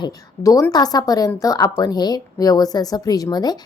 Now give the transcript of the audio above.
2 तासापर्यंत आपण हे व्यवस्थित असं फ्रीजमध्ये.